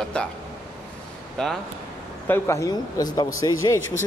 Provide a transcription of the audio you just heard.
Tá. Tá? Tá aí o carrinho, vou apresentar vocês. Gente, vocês